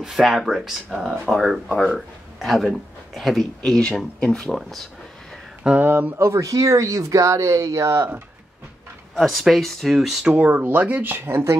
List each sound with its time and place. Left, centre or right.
0.0 s speech: centre
5.8 s speech: right
6.1 s speech: right
9.1 s speech: centre
10.3 s speech: right